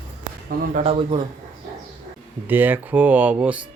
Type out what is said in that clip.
Tata, বই পড়ো। দেখো অবস্থা।